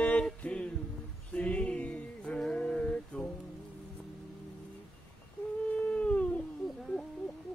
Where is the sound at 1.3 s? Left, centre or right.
Left.